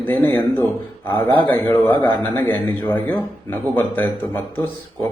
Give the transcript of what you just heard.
ಎಂದು ಆಗಾಗ ಹೇಳುವಾಗ ನನಗೆ ನಿಜವಾಗಿಯೂ ನಗು ಬರ್ತಾ ಇತ್ತು ಮತ್ತು ಕೋಪ.